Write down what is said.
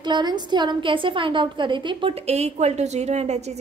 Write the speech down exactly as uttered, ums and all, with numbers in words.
Maclaurin's theorem कैसे find out कर रही थी? Put a equal to zero and h is.